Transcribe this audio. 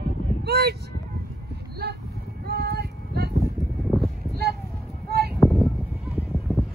March! Left, right, left, left, right.